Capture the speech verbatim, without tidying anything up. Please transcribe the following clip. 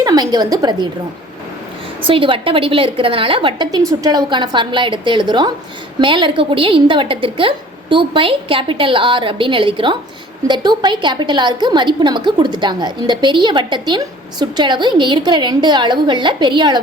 நம்ம இங்கே வந்து பிரதிடுறோம். ஸோ இது வட்ட வடிவில் இருக்கிறதுனால வட்டத்தின் சுற்றளவுக்கான ஃபார்முலா எடுத்து எழுதுகிறோம். மேலே இருக்கக்கூடிய இந்த வட்டத்திற்கு two by capital R அப்படின்னு எழுதிக்கிறோம். இந்த two by capital ஆருக்கு மதிப்பு நமக்கு கொடுத்துட்டாங்க. இந்த பெரிய வட்டத்தின் சுற்றளவு இங்கே இருக்கிற ரெண்டு அளவுகளில் பெரிய அளவு.